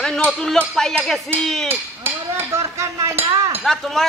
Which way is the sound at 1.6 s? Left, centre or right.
Right.